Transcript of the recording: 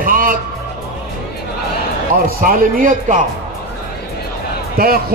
हाथ और सालिमियत का।